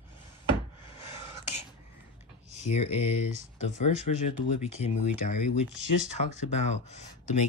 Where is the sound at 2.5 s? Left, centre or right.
Left.